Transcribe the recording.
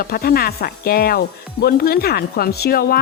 พัฒนาสระแก้ว บนพื้นฐานความเชื่อว่า